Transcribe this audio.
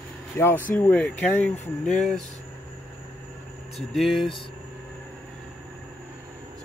Y'all see where it came from this to this.